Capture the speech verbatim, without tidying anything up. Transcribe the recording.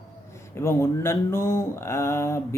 এবং অন্যান্য।